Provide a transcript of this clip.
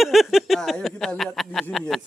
Nah, ayo kita lihat di sini guys.